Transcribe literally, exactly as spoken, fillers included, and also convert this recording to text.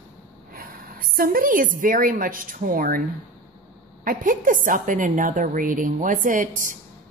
Somebody is very much torn. I picked this up in another reading. Was it?